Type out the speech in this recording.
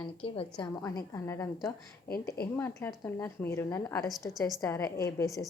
వచ్చాము అని అనడంతో, ఏంటి ఏం మాట్లాడుతున్నారు మీరు, నన్ను అరెస్ట్ చేస్తారా, ఏ బేసిస్?